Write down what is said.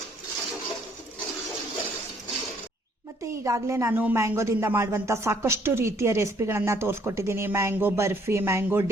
ಮತ್ತು ಈಗಾಗಲೇ ನಾನು ಮ್ಯಾಂಗೋದಿಂದ ಮಾಡುವಂಥ ಸಾಕಷ್ಟು ರೀತಿಯ ರೆಸಿಪಿಗಳನ್ನು ತೋರಿಸ್ಕೊಟ್ಟಿದ್ದೀನಿ. Mango barfi, mango.